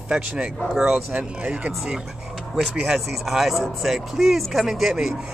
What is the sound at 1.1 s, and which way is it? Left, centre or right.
Speech, right.